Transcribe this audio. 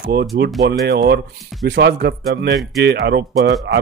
को झूठ बोलने और विश्वासघात करने के आरोप